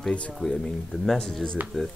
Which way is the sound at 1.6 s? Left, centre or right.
Right.